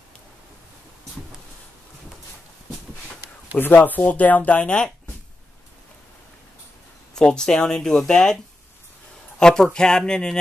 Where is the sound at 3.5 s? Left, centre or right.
Left.